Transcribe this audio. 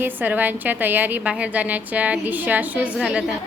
हे सर्वांच्या तयारी बाहेर जाण्याच्या. दिशा शूज घालत आहे.